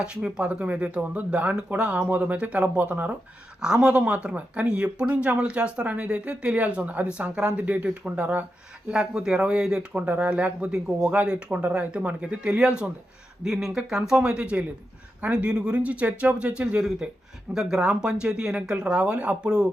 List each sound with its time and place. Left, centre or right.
0.0 s speech: centre
3.6 s speech: centre
8.9 s speech: centre